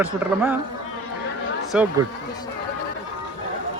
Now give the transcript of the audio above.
ಬಿಟ್ರಲ್ಲಮ್ಮ, so good.